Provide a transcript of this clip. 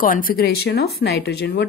Configuration of nitrogen. What